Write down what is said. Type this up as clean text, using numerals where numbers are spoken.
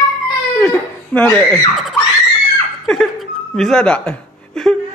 Nah, Dek. Bisa dak?